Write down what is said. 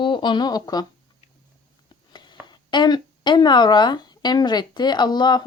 Onu oku. Emara emretti. Allahu.